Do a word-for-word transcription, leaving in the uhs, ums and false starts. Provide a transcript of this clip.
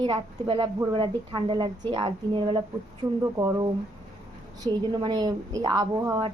রাত্রিবেলা ভোরবেলার দিক ঠান্ডা লাগছে, আর দিনের বেলা প্রচণ্ড গরম। সেই জন্য মানে এই আবহাওয়া।